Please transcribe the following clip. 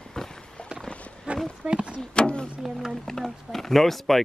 How many spikes do you see and then no spikes? No spike.